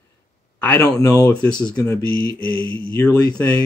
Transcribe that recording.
I don't know if this is going to be a yearly thing.